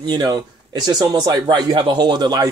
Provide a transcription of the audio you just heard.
It's just almost like, right, you have a whole other life.